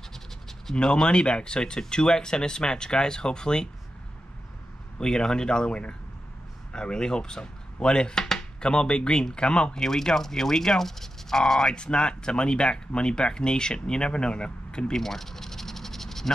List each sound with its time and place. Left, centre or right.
0.7 s speech: centre
4.9 s speech: centre
9.8 s speech: centre
11.7 s speech: left
15.0 s a sound: centre